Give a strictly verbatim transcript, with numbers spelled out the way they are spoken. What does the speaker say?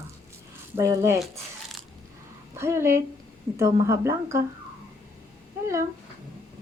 Violet. Violet. Ito, Maja Blanca. Yan lang.